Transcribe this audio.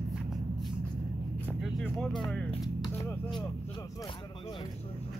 Get to your point guard right here. Set it up, set it up, set it up, swing, set it up, swing, swing, swing.